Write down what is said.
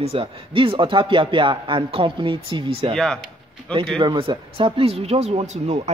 Sir. This is Otapiapia and Company TV, sir. Yeah. Thank you very much, sir. Sir, please, we just want to know,